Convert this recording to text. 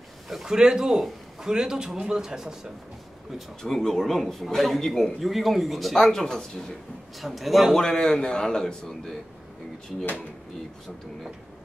그래도 저번보다 잘 쐈어요. 그렇죠. 저번에 우리 얼마 못 쏜 거야? 620. 620 627. 빵 좀 샀지 이제. 참 대단. 올해는 내가 안 하려 그랬었는데 여기 진이 형이 부상 때문에.